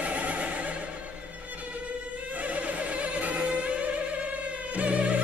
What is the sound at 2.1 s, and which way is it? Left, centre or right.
Music, right.